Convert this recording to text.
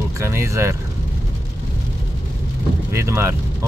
Vulkanizer Vidmar.